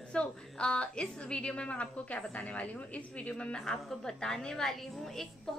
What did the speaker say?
इस वीडियो में मैं आपको क्या बताने वाली हूँ, इस वीडियो में मैं आपको बताने वाली हूँ एक बहुत